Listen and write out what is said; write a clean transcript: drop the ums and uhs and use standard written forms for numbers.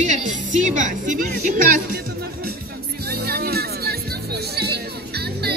Сиба, сибирский хаски.